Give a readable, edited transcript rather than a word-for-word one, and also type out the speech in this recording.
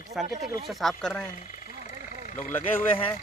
सांकेतिक रूप से साफ कर रहे हैं, लोग लगे हुए हैं।